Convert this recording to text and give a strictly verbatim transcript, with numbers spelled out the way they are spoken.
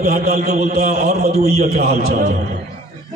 हाथ डाल के बोलता है, और मधु भैया क्या हाल चाल है।